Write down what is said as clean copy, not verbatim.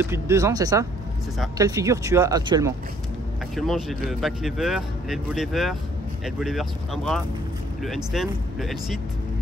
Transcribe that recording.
Depuis 2 ans, c'est ça? C'est ça. Quelle figure tu as actuellement? Actuellement, j'ai le back lever, l'elbow lever, elbow lever sur un bras, le handstand, le L-sit.